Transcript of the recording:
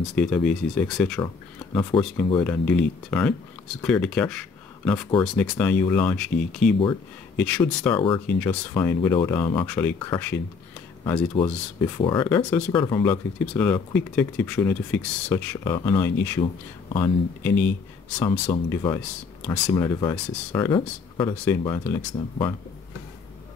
Databases, etc. And of course you can go ahead and delete. All right, so clear the cache, and of course next time you launch the keyboard, it should start working just fine without actually crashing as it was before. Alright guys, so this is Ricardo from Blog Tech Tips, another quick tech tip showing you to fix such annoying issue on any Samsung device or similar devices. Alright guys, Ricardo saying bye until next time. Bye.